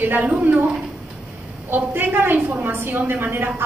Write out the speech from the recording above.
El alumno obtenga la información de manera